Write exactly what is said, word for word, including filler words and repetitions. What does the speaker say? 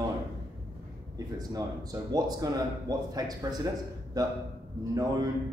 If it's known. So what's gonna, what takes precedence? The known.